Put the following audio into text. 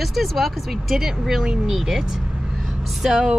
Just as well, because we didn't really need it. So